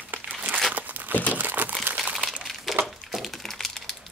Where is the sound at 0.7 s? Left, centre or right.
Right.